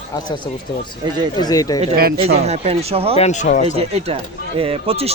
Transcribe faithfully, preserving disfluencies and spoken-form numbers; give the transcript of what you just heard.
আচ্ছা আচ্ছা, বুঝতে পারছি। এই যে এই যে এটা, এটা। এই যে হ্যাঁ, প্যান্ট সহ। প্যান্ট সহ, এই যে এটা পঁচিশ।